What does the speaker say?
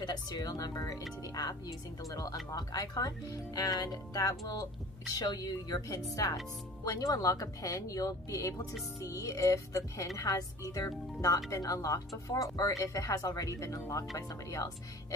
That serial number into the app using the little unlock icon, and that will show you your pin stats. When you unlock a pin, you'll be able to see if the pin has either not been unlocked before or if it has already been unlocked by somebody else.